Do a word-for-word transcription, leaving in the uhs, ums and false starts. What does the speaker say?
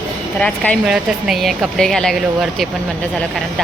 तर आज काही मिळतच नाही आहे. कपडे घ्यायला गेलो वर, ते पण बंद झालं कारण.